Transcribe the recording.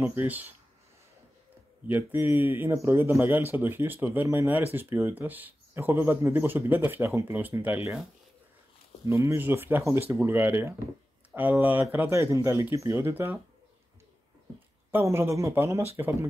Ικανοποιήσει. Γιατί είναι προϊόντα μεγάλης αντοχής, το δέρμα είναι άριστης ποιότητας. Έχω βέβαια την εντύπωση ότι δεν τα φτιάχνουν πλέον στην Ιταλία. Νομίζω φτιάχνονται στη Βουλγαρία, αλλά κρατάει την ιταλική ποιότητα. Πάμε όμως να το δούμε πάνω μας και θα πούμε.